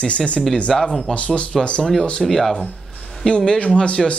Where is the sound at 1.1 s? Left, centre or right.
Left.